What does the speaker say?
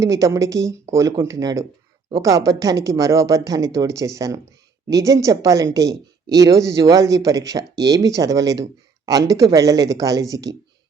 మీ తమ్ముడికి? కోలుకుంటున్నాడు. ఒక అబద్ధానికి మరో అబద్ధాన్ని తోడు చేశాను. నిజం చెప్పాలంటే ఈరోజు జువాలజీ పరీక్ష, ఏమీ చదవలేదు, అందుకే వెళ్ళలేదు కాలేజీకి.